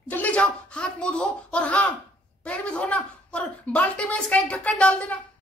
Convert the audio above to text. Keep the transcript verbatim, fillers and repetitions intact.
जल्दी जाओ, हाथ मुंह धो और हाँ पैर भी धोना और बाल्टी में इसका एक ढक्कन डाल देना।